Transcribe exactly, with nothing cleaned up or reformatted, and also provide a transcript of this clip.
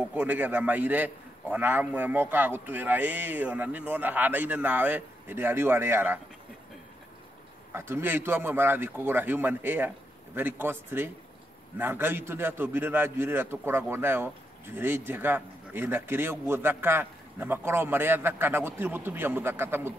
Gũkũ nĩgetha maire ona amwe mokaga gũtwĩra ĩ ona niĩ nona hanaine nawe hĩndĩ ya riũa rĩara. Atumia aitũ amwe marathiĩ kũgũra human hair, very costly, na Ngai witũ nĩ atũmbire na njuĩrĩ ĩrĩa tũkoragwo nayo, njuĩrĩ njega ĩna kĩrĩa ũguo thaka, na makoragwo marĩ athaka, na gũtirĩ mũtumia mũthaka ta.